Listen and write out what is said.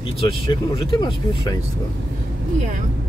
I coś się chmurzy, ty masz pierwszeństwo. Wiem.